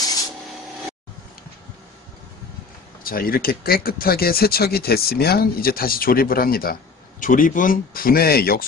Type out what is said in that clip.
자, 이렇게 깨끗하게 세척이 됐으면 이제 다시 조립을 합니다. 조립은 분해.